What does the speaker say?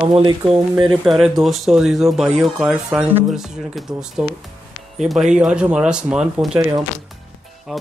अस्सलामुअलैकुम मेरे प्यारे दोस्तों, अजीज़ों, भाइयों, kite flying association के दोस्तों। ये भाई आज हमारा सामान पहुंचा यहाँ पर। आप।